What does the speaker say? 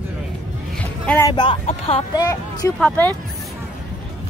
And I brought a puppet, two puppets.